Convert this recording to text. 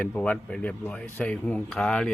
ยนประวัติไปเรียบร้อย ใส่ห่วงขาเรีย